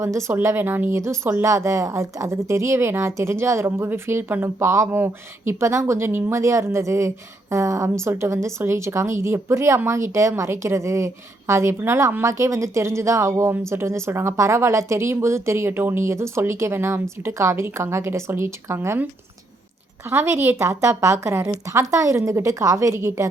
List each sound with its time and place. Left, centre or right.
0.0 s a woman's voice: right
20.1 s a woman's voice: right